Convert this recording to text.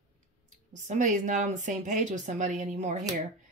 Somebody is not on the same page with somebody anymore here.